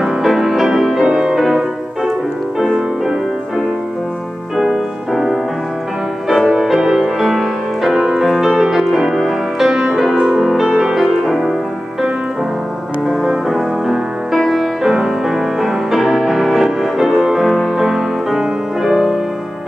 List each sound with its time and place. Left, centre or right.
0.0 s music: centre
2.6 s music: centre
4.6 s music: centre
6.8 s music: centre
13.0 s music: centre